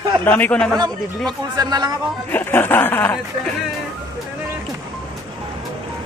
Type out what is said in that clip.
Ang dami ko na naman i-bleach. Mag-ulcer na lang ako.